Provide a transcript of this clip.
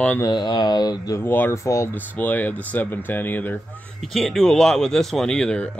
On the waterfall display of the 710 either. You can't do a lot with this one either.